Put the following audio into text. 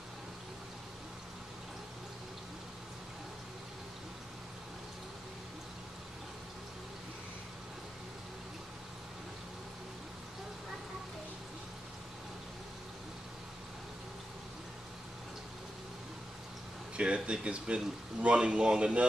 Okay, I think it's been running long enough.